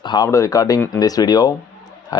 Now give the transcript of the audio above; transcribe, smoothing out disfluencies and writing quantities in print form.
Armed recording in this video.